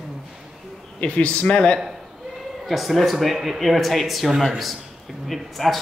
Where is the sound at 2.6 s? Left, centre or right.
Centre.